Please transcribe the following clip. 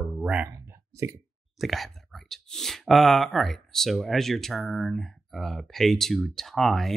Round. I think I have that right. All right. So as your turn, pay 2 time.